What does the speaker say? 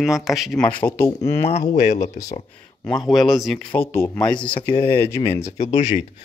Numa caixa de marcha faltou uma arruela, pessoal. Uma arruelazinha que faltou, mas isso aqui é de menos, aqui eu dou jeito.